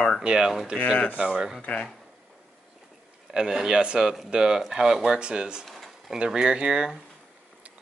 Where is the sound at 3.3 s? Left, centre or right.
Centre.